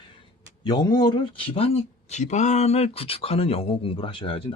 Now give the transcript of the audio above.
영어를 기반을 구축하는 영어 공부를 하셔야지.